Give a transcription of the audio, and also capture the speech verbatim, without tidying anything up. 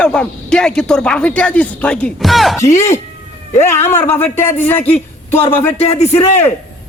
টিয়া কি তোর বাপে টিয়া দিস নাকি? কি? এ আমার বাপের টেয়া দিছি নাকি তোর বাপের টেয়া দিছি রে?